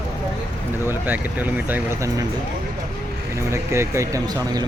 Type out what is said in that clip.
പിന്നെ ഇതുപോലെ പാക്കറ്റുകൾ മിഠായി ഇവിടെ തന്നെ ഉണ്ട്. പിന്നെ ഇവിടെ കേക്ക് ഐറ്റംസ് ആണെങ്കിലും.